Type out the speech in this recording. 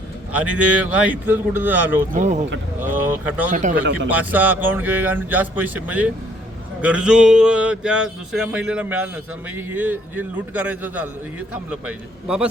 आणि ते हा इथलंच कुठं झालं होतं खटाव, की 5-6 अकाउंट गेले आणि जास्त पैसे म्हणजे गरजू त्या दुसऱ्या महिलेला मिळालं नसतं. म्हणजे हे जे लूट करायचं चाललं हे थांबलं पाहिजे. बाबा.